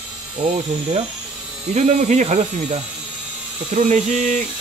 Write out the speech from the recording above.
오, 좋은데요? 이 정도면 굉장히 가볍습니다. 드론렛이.